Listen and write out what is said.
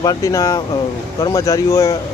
ભારતીના કર્મચારીઓએ.